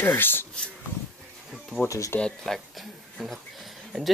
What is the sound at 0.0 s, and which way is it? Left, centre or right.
Speech, left.